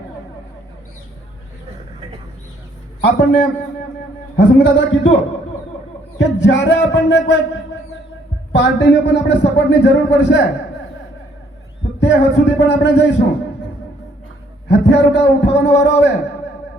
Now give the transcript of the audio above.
આપણને હસમુખ દાદા કીધું કે જ્યારે આપણને કોઈ પાર્ટીને પણ આપણે સપોર્ટની જરૂર પડશે તો તે હદ સુધી પણ આપણે જઈશું. હથિયાર ઉઠાવવાનો વારો આવે.